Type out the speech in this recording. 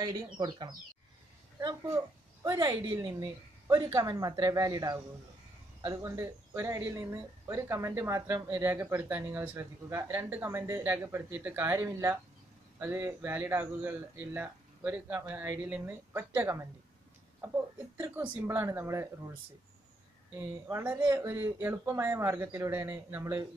ഐഡിയും കൊടുക്കണം. അപ്പോൾ ഒരു ഐഡിയിൽ നിന്ന് ഒരു കമൻറ്റ് മാത്രമേ വാലിഡ് ആവുകയുള്ളൂ. അതുകൊണ്ട് ഒരു ഐഡിയിൽ നിന്ന് ഒരു കമൻറ്റ് മാത്രം രേഖപ്പെടുത്താൻ നിങ്ങൾ ശ്രദ്ധിക്കുക. രണ്ട് കമൻറ്റ് രേഖപ്പെടുത്തിയിട്ട് കാര്യമില്ല, അത് വാലിഡ് ആകുകയില്ല. ഒരു ഐഡിയിൽ നിന്ന് ഒറ്റ കമൻറ്റ്. അപ്പോൾ ഇത്രക്കും സിമ്പിളാണ് നമ്മുടെ റൂൾസ്. വളരെ ഒരു എളുപ്പമായ മാർഗത്തിലൂടെയാണ് നമ്മൾ.